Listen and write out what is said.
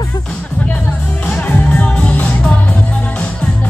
Here, the student track is not only problems but understand the